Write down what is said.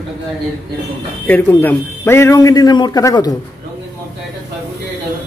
টাকা এরকম দাম। এরকম দাম। ভাই এই রঙিন টিনের মোট কাটা কত? রঙিন মটকা এটা 6 ফুটি, এটা হলো।